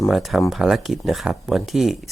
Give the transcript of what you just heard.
มาทำภารกิจนะครับ วันที่